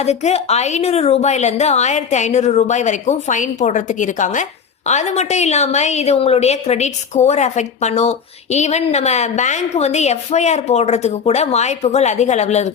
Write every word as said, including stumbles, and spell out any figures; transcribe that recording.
அதுக்கு ஐநூறு ரூபாயிலேருந்து ஆயிரத்தி ஐநூறு ரூபாய் வரைக்கும் ஃபைன் போடுறதுக்கு இருக்காங்க. அது மட்டும் இல்லாமல் இது உங்களுடைய credit score affect பண்ணும். ஈவன் நம்ம பேங்க் வந்து எஃப்ஐஆர் போடுறதுக்கு கூட வாய்ப்புகள் அதிக அளவில் இருக்கு.